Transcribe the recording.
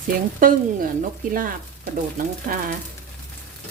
เสียงตึ้งอ่ะนกพิราบกระโดดหลังคา